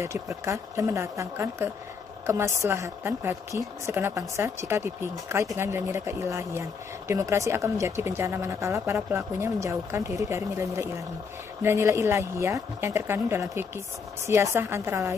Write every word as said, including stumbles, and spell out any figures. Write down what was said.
Menjadi berkah dan mendatangkan ke kemaslahatan bagi segenap bangsa jika dibingkai dengan nilai-nilai keilahian. Demokrasi akan menjadi bencana manakala para pelakunya menjauhkan diri dari nilai-nilai ilahi. Nilai-nilai ilahiyah yang terkandung dalam fikih siyasah antara lain.